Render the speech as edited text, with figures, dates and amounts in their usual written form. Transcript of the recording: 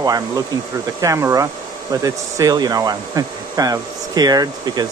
I'm looking through the camera, but it's still, you know, I'm kind of scared because